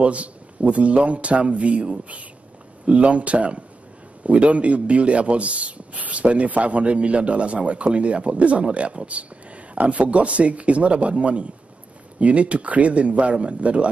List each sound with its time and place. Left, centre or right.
0.0 s a man's voice: right